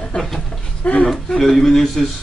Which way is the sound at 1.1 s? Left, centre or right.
Centre.